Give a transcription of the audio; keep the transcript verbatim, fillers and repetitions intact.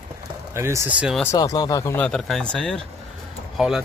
A B S sistemasi, Atlant akkumulyator, konditsioner. Holat.